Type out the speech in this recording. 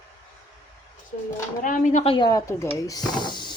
So, yan. Marami na kaya to, guys.